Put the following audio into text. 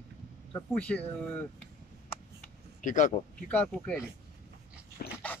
Какуси, Кикаку. Кикаку Керри.